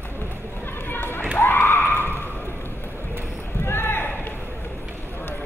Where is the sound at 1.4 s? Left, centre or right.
Left.